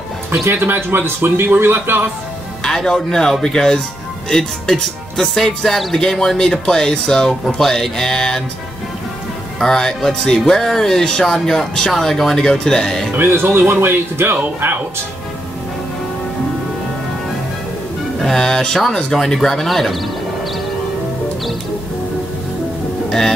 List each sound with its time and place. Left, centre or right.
0.5 s speech: right
2.6 s speech: centre
9.6 s speech: centre
13.2 s speech: right
14.3 s speech: right
18.2 s speech: centre
23.0 s music: centre